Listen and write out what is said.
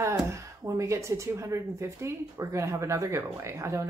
When we get to 250, we're going to have another giveaway. I don't